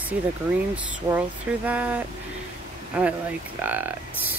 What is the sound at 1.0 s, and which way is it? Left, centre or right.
Speech, centre.